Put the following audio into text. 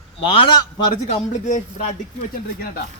വാഴ പറിച്ച് കംപ്ലീറ്റ് ഇവിടെ അടുക്കി വെച്ചോണ്ടിരിക്കണ.